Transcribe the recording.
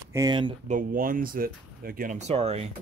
And the ones that, again, I'm sorry,